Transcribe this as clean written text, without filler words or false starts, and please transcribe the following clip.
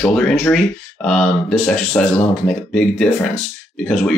Shoulder injury, this exercise alone can make a big difference because what